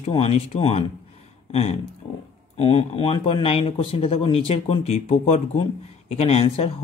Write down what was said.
1:1। হ্যাঁ, 1.9 কোশ্চেনটা দেখো, নিচের কোনটি প্রকট গুণ? এখানে অ্যান্সার।